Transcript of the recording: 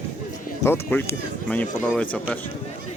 Тут кульки мені подобаються теж.